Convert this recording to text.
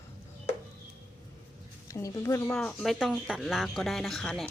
อันนี้เพื่อนๆว่าไม่ต้องตัดรากก็ได้นะคะเนี่ย